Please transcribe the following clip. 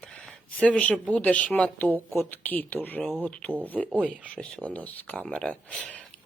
Це вже буде шматок, от кіт уже готовий. Ой, щось воно з камери.